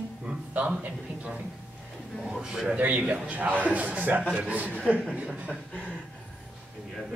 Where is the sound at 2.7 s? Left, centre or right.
Right.